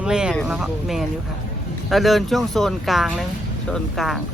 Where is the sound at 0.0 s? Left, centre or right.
Centre.